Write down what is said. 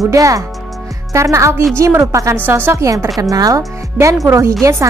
Mudah. Karena Aokiji merupakan sosok yang terkenal dan Kurohige